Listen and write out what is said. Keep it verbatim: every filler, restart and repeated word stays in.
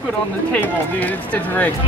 Put on the table, dude. It's, it's rigged.